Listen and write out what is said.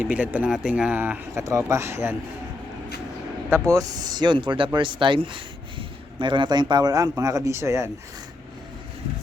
Bilad pa ng ating katropa. Yan. Tapos, yun, for the first time, mayroon na tayong power amp, mga kabisyo. Yan.